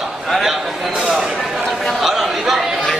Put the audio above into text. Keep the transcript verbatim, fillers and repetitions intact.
Ahora arriba.